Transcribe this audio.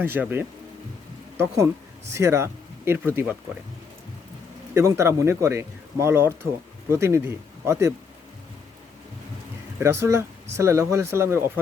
হিসাবে, তখন শিয়ারা এর প্রতিবাদ করে এবং তারা মনে করে মাওলা অর্থ প্রতিনিধি, অতএব রাসূলুল্লাহ সাল্লাল্লাহু আলাইহি সাল্লামের।